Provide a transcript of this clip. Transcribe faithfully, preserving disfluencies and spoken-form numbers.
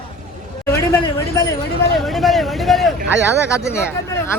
வெடிமலை வெடிமலை வெடிமலை வெடிமலை வெடிமலை. அது அதான் கத்துங்க.